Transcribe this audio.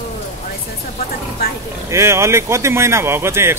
250 छ, बच्चादेखि बाहेक। ए, अलि कति महिना भएको चाहिँ?